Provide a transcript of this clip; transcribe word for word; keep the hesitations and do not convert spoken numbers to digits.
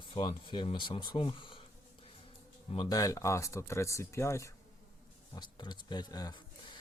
Телефон фірми Samsung, модель А сто тридцять п'ять, А сто тридцять п'ять F.